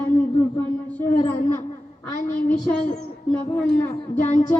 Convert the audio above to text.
नृपांना, शहरांना आणि विशाल नभांना, ज्यांच्या.